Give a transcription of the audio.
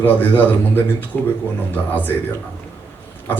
ಅದಿದೆ, ಅದ್ರ ಮುಂದೆ ನಿಂತ್ಕೋಬೇಕು ಅನ್ನೋ ಒಂದು ಆಸೆ ಇದೆಯಲ್ಲ. ಅದು.